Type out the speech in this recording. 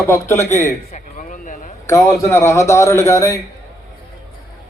భక్తులకి కావాల్సిన రహదారులు కానీ.